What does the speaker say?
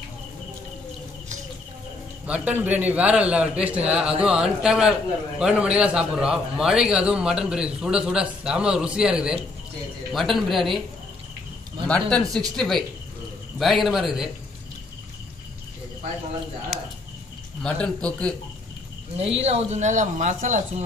Mutton biryani வேற level டேஸ்ட்டுங்க. அதுவும் அன்டைம்ல 12 மணிக்கெல்லாம் சாப்பிட்றோம். மழைக்கு அதுவும் மட்டன் பிரியாணி சுட சுட செம ருசியாக இருக்குது. Mutton biryani, mutton 65 பயங்கரமாக இருக்குது. மட்டன் தொக்கு நெய்யில் ஊற்றுனால மசாலா சும்மா.